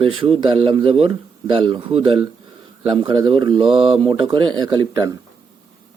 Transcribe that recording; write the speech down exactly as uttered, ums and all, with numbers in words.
পেশু দাল লাম জবর দাল, হুদাল, লাম খারা জবর ল মোটা করে একালিপ টান।